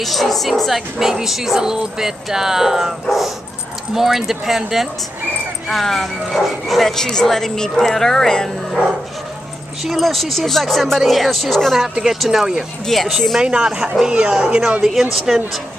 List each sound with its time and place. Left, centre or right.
0.0 s speech: centre
3.9 s speech: centre
9.8 s speech: centre
11.9 s speech: centre
12.8 s speech: centre
13.4 s speech: centre
15.1 s speech: centre